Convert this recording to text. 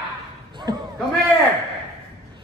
Come here!